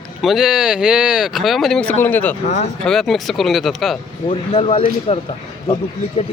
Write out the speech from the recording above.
म्हणजे हे खव्यामध्ये मिक्स करून देतात? खव्यात मिक्स करून देतात का? ओरिजिनल वाले नहीं करता, जो डुप्लीकेट.